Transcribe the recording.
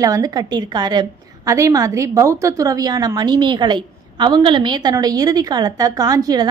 வந்து கட்டியிருக்காரு. அதே மாதிரி பௌத்த துறவியான மணிமேகலை அவங்களுமே தன்னோட இறுதி காலத்தை காஞ்சியில.